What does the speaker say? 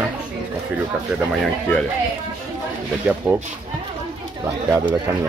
Vamos conferir o café da manhã aqui, olha. E daqui a pouco, largada da caminhada.